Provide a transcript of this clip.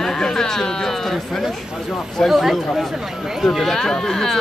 I get it, you after you finish. Thank you.